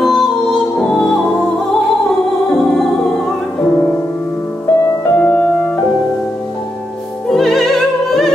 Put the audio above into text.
No more.